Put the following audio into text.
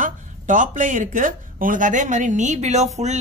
டாப்ல இருக்கு உங்களுக்கு. அதே மாதிரி நீ பிலோ ஃபுல்.